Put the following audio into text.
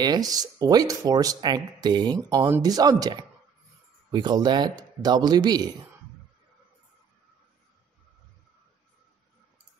Is weight force acting on this object. We call that WB.